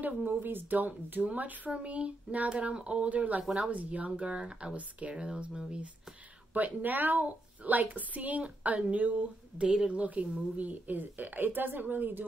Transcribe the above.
Of movies don't do much for me now that I'm older. Like when I was younger, I was scared of those movies. But now, like seeing a new dated looking movie it doesn't really do